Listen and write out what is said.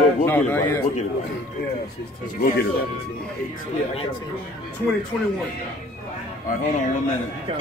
We'll get it right. We'll get it right. We'll get it right. Yeah, 20, 21. All right, hold on 1 minute.